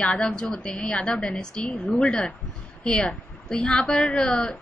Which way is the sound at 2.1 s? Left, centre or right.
Centre.